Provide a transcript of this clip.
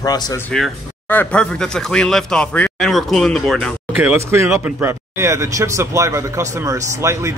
Process here. All right, perfect. That's a clean lift off here. And we're cooling the board now. Okay, let's clean it up and prep. Yeah, the chip supplied by the customer is slightly